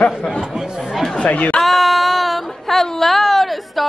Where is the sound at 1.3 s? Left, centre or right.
Left.